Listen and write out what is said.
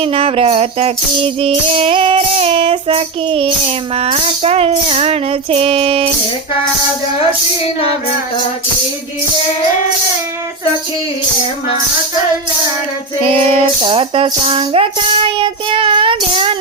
વ્રત કીજીએ રે સખી, એમાં કલ્યાણ છે. એકાદશીના વ્રત કીજીએ રે સખી, એમાં કલ્યાણ છે. હે સતસંગ થાય ત્યાં ધ્યાન.